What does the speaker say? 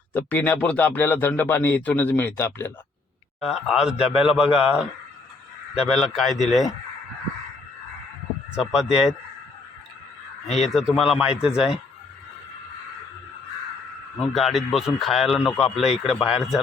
तर पिण्यापुरतं आपल्याला थंड पाणी इथूनच मिळतं आपल्याला. आज डब्याला बघा, डब्याला काय दिले. चपाती आहेत, हे तर तुम्हाला माहितीच आहे. मग गाडीत बसून खायला नको आपल्या इकडे बाहेर.